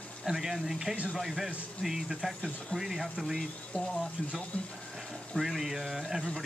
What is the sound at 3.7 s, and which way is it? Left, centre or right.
Speech, left.